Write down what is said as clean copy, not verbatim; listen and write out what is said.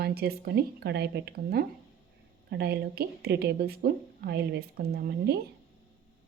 On చేసుకొని కడాయి పెట్టుకుందాం. కడాయిలోకి 3 table spoon oil వేసుకుందామండి.